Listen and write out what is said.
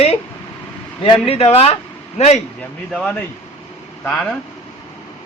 એમની દવા નહીં. એમની દવા નહીં તાણ.